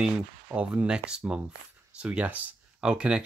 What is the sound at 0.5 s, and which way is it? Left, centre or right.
Speech, right.